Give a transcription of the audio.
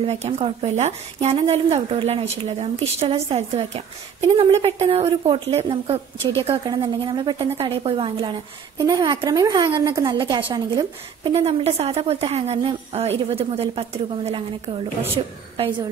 വെക്കാം, കുഴപ്പമില്ല. ഞാനെന്തായാലും ഔട്ട്ഡോറിലാണ് വെച്ചിട്ടുള്ളത്. നമുക്ക് ഇഷ്ടമുള്ള സ്ഥലത്ത് വെക്കാം. പിന്നെ നമ്മൾ പെട്ടെന്ന് ഒരു പോട്ടിൽ നമുക്ക് ചെടിയൊക്കെ വെക്കണമെന്നുണ്ടെങ്കിൽ നമ്മൾ പെട്ടെന്ന് കടയിൽ പോയി വാങ്ങലാണ്. പിന്നെ മാക്രമയും ഹാങ്ങറിനൊക്കെ നല്ല ക്യാഷ് ആണെങ്കിലും പിന്നെ നമ്മുടെ സാധാ പോലത്തെ ഹാങ്ങറിന് 20 മുതൽ 10 രൂപ മുതൽ അങ്ങനെയൊക്കെ ഉള്ളൂ, കുറച്ച് പൈസ ഉള്ളൂ.